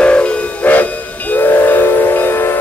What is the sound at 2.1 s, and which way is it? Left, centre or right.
Train, left.